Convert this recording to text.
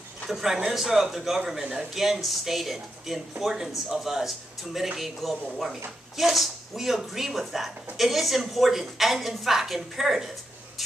The Prime Minister of the government again stated the importance of us to mitigate global warming. Yes, we agree with that. It is important and, in fact, imperative.